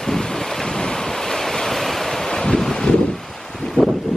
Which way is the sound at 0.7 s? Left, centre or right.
Left.